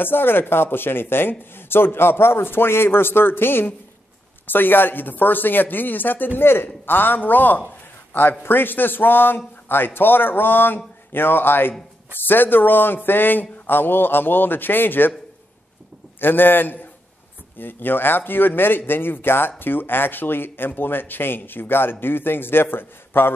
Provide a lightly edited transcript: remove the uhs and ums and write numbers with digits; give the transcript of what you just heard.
That's not going to accomplish anything. So Proverbs 28, verse 13. So you got the first thing you have to do, you just have to admit it. I'm wrong. I preached this wrong. I taught it wrong. I said the wrong thing. I'm willing to change it. And then, after you admit it, then you've got to actually implement change. You've got to do things different. Proverbs